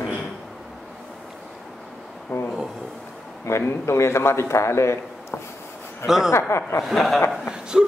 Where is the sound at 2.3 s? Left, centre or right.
Left.